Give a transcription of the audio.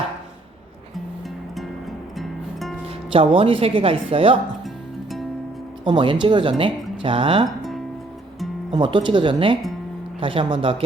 자, 원이 세 개가 있어요. 어머, 얘는 찌그러졌네. 자, 어머, 또 찌그러졌네. 다시 한 번 더 할게요.